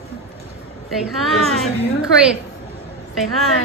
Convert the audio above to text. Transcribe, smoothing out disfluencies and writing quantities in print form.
Say hi. Chris. Say hi.